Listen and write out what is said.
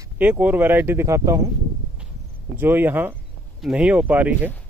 एक और वैरायटी दिखाता हूँ जो यहाँ नहीं हो पा रही है।